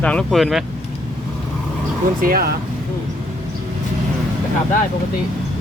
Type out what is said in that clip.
ดังลูกปืนไหม ปืนเสียเหรอ จะขับได้ปกติ